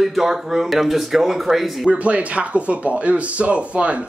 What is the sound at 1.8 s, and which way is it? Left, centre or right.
Speech, right.